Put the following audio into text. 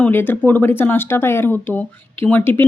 बनवले तर पोटभरीचा नाश्ता तयार होतो किंवा टिफिन.